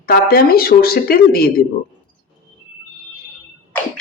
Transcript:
তাতে আমি সর্ষে তেল দিয়ে দেব।